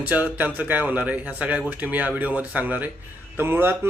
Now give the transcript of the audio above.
त्यांचं काय होणार आहे, ह्या सगळ्या गोष्टी मी या व्हिडिओमध्ये सांगणार आहे. तर मुळात.